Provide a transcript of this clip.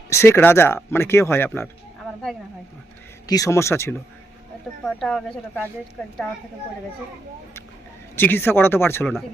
শেখ রাজা মানে কে হয় আপনার? আমার ভাগনা হয়। কি সমস্যা ছিল? একটু টাওয়ার গেছিলো কাজে, টাওয়ার থেকে পড়ে গেছে। চিকিৎসা করাতে পারছিল না।